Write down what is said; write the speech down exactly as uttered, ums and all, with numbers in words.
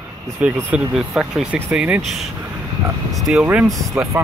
This vehicle's fitted with factory sixteen inch uh, steel rims, left front.